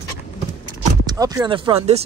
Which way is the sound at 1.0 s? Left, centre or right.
Centre.